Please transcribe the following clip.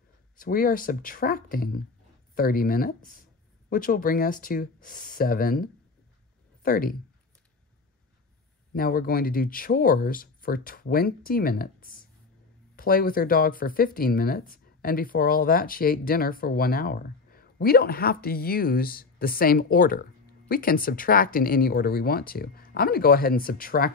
So we are subtracting 30 minutes, which will bring us to 7:30. Now we're going to do chores for 20 minutes, play with her dog for 15 minutes, and before all that, she ate dinner for 1 hour. We don't have to use the same order. We can subtract in any order we want to. I'm going to go ahead and subtract.